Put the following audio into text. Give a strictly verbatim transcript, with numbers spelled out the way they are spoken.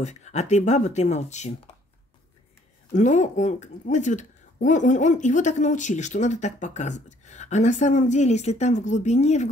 А ты баба, ты молчи. Но он, знаете, вот, он, он, он, его так научили, что надо так показывать. А на самом деле, если там в глубине, в